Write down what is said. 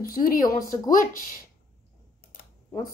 Studio wants to glitch. Wants